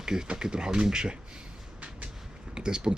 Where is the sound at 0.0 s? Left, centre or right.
Centre.